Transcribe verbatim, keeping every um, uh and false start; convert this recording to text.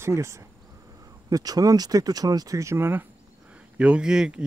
생겼어요. 근데 전원주택도 전원주택이지만은 여기에.